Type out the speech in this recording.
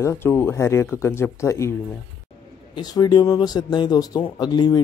जो हैरियर का कंसेप्ट था ईवी में। इस वीडियो में बस इतना ही दोस्तों, अगली वीडियो।